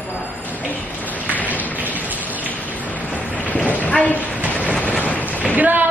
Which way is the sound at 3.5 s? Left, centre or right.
Left.